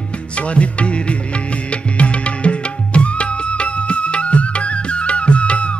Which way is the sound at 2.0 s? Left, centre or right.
Left.